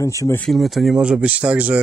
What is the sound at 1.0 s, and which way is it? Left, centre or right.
Speech, right.